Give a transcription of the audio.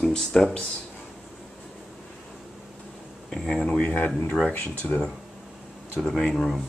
Some steps, and we head in direction to the main room.